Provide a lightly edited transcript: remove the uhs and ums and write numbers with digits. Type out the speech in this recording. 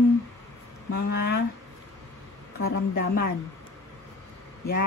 Mga karamdaman. Yan.